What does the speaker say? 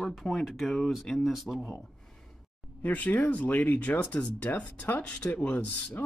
Sword point goes in this little hole. Here she is, Lady Justice Deathtouched. It was,